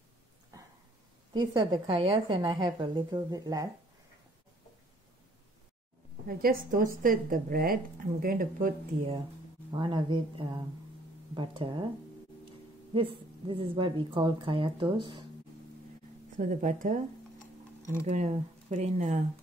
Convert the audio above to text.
These are the kayas and I have a little bit left. I just toasted the bread. I'm going to put the one of it butter. This is what we call kaya toast. So the butter, I'm going to put in.